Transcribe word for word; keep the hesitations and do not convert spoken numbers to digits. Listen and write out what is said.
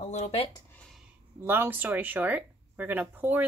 A little bit. Long story short, we're gonna pour